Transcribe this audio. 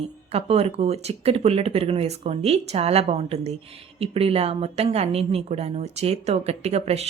Cup వరకు చిక్కటి పుల్లటి పెరుగును వేసుకోండి, చాలా బాగుంటుంది. ఇప్పుడు ఇలా మొత్తంగా అన్నింటినీ కూడాను చేత్తో గట్టిగా ప్రెస్.